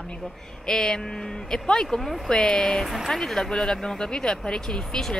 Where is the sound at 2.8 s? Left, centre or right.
Centre.